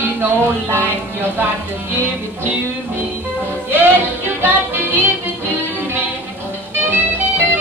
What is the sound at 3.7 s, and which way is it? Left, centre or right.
Music, right.